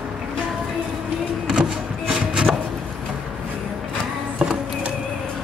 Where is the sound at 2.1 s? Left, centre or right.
Centre.